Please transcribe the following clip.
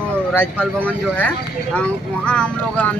राज्यपाल भवन जो है वहाँ हम लोग।